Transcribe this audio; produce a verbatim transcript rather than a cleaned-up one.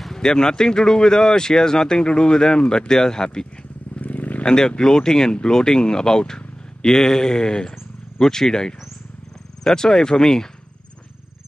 They have nothing to do with her, she has nothing to do with them, but they are happy. And they are gloating and bloating about, yeah, good she died. That's why for me,